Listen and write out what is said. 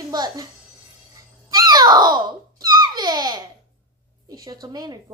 But still, give it. You showed some manners.